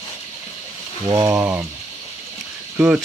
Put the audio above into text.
와. 그.